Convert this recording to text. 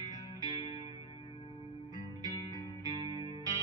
(no speech)